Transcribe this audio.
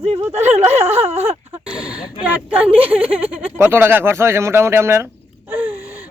জীবতারে লয়া একখানি। কত টাকা খরচ হয়েছে মোটামুটি আপনার?